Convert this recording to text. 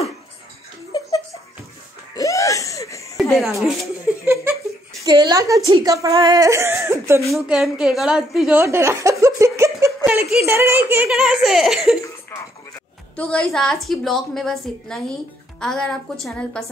डरा गई। केला का छिलका पड़ा है तन्नू कहन केकड़ा इतनी जोर डरा, लड़की डर गई केकड़ा से। तो गाइस आज की ब्लॉग में बस इतना ही। अगर आपको चैनल पसंद